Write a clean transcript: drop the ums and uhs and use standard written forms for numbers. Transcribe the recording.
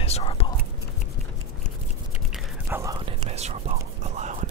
Miserable. Alone and miserable. Alone.